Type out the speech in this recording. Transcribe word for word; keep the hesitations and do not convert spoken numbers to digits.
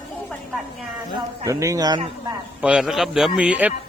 ผู้ปฏิบัติงานเรา เดี๋ยวนี้งานเปิดแล้วครับ เดี๋ยวมี F.